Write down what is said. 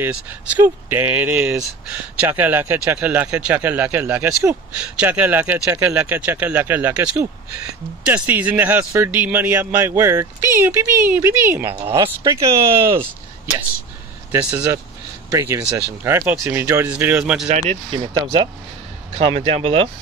Is scoop, there it is. Chakalaka, chakalaka, chakalaka, laka, scoop. Chakalaka, chakalaka, chakalaka, laka, scoop. Dusty's in the house for D money at my work. Pew, pew, pew, pew, pew. Aw, sprinkles. Yes, this is a break-even session. All right, folks, if you enjoyed this video as much as I did, give me a thumbs up. Comment down below.